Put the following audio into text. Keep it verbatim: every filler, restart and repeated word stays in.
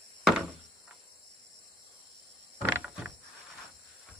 (no speech)